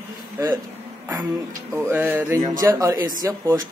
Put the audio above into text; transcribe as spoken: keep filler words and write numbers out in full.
Ranger और Asia post.